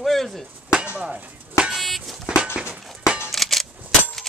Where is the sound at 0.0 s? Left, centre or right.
Centre.